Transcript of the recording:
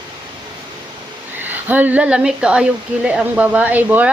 Hala, lami kaayo kilay ang babae, bora.